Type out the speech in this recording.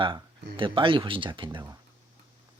더 빨리 훨씬 잡힌다고.